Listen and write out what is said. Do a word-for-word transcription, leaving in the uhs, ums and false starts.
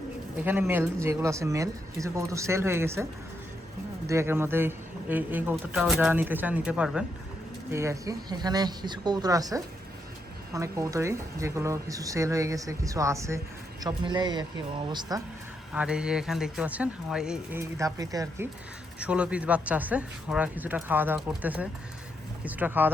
এখানে মেল যেগুলো আছে মেল, কিছু কবুতর সেল হয়ে গেছে দু একের মধ্যে। এই এই কবুতরটাও যারা নিতে চান নিতে পারবেন, এই আর কি। এখানে কিছু কবুতর আছে, অনেক কবুতরই, যেগুলো কিছু সেল হয়ে গেছে, কিছু আছে, সব মিলাই একই অবস্থা। আর এই যে এখানে দেখতে পাচ্ছেন আমার এই এই দাপড়িতে আর কি ষোলো পিস বাচ্চা আছে, ওরা কিছুটা খাওয়া দাওয়া করতেছে, কিছুটা খাওয়া।